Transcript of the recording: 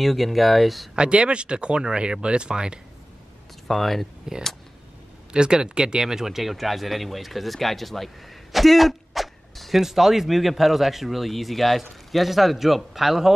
Mugen, guys. I damaged the corner right here, but it's fine. It's fine. Yeah. It's going to get damaged when Jacob drives it anyways, because this guy just like, dude! To install these Mugen pedals is actually really easy, guys. You guys just have to drill a pilot hole.